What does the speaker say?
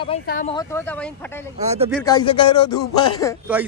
भाई शाम हो तो वहीं फटे लगी। हाँ तो फिर कैसे कह रहे हो धूप है? तो।